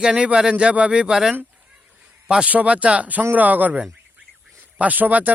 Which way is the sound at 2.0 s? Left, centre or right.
Centre.